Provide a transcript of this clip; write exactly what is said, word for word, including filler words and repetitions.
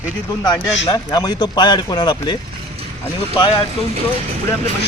हे जे दोन दांडे आहेत ना, ह्यामध्ये तो पाय अडकवणार आपले आणि मग पाय अडकवून तो पुढे आपले.